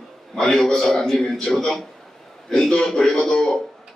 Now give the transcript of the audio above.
మళ్ళీ ఒకసారి అన్ని మేము చెబుతాం. ఎంతో ప్రేమతో.